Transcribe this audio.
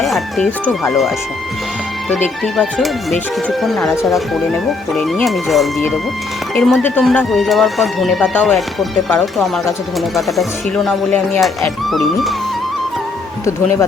আর টেস্টও ভালো আসে। তো দেখতেই পাচ্ছ বেশ কিছুক্ষণ নাড়াচাড়া করে নেব, করে নিয়ে আমি জল দিয়ে দেবো। এর মধ্যে তোমরা হয়ে যাওয়ার পর ধনে পাতাও অ্যাড করতে পারো। তো আমার কাছে ধনে পাতাটা ছিল না বলে আমি আর অ্যাড করিনি। তো ধনে পাতা।